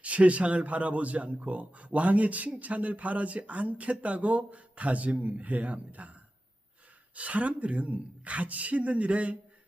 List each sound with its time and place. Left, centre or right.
0.0 s speech: right
7.2 s speech: right